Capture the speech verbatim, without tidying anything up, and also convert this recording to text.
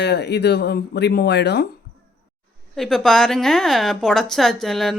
இது ரிமூவ் ஆகிடும். இப்போ பாருங்கள், புடச்சாச்சு.